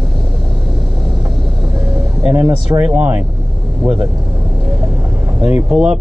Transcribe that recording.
And in a straight line with it. Then you pull up.